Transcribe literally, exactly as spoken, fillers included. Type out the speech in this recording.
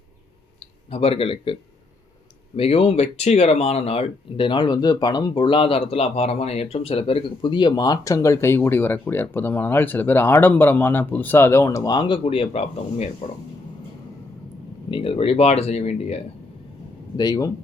நபர்களுக்கு மிகவும் வெற்றிகரமான நாள். இந்த நாள் வந்து பணம் பொருளாதாரத்தில் அபாரமான ஏற்றம். சில பேருக்கு புதிய மாற்றங்கள் கைகூடி வரக்கூடிய அற்புதமான நாள். சில பேர் ஆடம்பரமான புதுசாக ஏதோ ஒன்று வாங்கக்கூடிய பிராப்தமும் ஏற்படும். நீங்கள் வழிபாடு செய்ய வேண்டிய தெய்வம்.